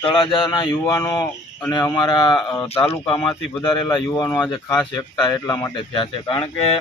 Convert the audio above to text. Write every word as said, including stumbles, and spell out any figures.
તળાજાના યુવાનો અને અમારા અ, તાલુકામાંથી પધારેલા યુવાનો આજે ખાસ એકઠા એટલા માટે થયા છે, કારણ કે.